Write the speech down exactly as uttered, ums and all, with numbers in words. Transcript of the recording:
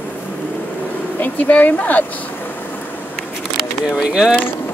Thank you very much. And here we go.